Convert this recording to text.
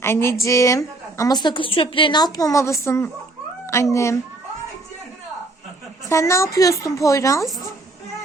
Anneciğim, ama sakız çöplerini atmamalısın annem. Sen ne yapıyorsun Poyraz?